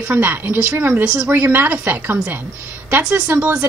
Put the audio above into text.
From that. And just remember, this is where your matte effect comes in. That's as simple as it